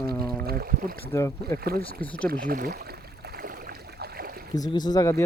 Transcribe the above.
1 foot, 1 ফুটের কিছুটা বেশি হবো। কিছু কিছু জায়গা দিয়ে।